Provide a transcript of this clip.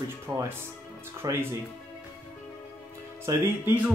Price. That's crazy. So these are